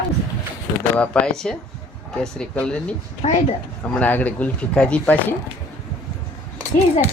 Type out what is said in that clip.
તો દવા પાય છે કેસરી કલરની. ફાયદો. હમણાં આગળ ગુલ્ફી ખાધી પાછી. થઈ જાય.